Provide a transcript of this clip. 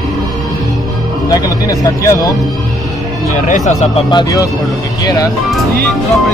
Ya que lo tienes hackeado, le rezas a papá Dios por lo que quieras y lo